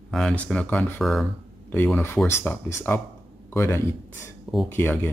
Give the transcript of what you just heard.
And it's going to confirm that you want to force stop this app. Go ahead and hit OK again.